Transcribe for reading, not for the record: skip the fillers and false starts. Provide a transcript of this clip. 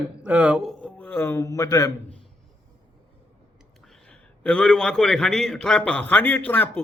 മറ്റേ എന്നൊരു വാക്ക് പറയും, ഹണി ട്രാപ്പ്.